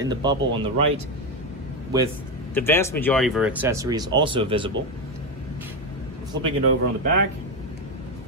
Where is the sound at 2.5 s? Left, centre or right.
Centre.